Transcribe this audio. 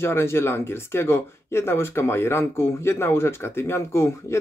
Ziaren ziela angielskiego, jedna łyżka majeranku, jedna łyżeczka tymianku,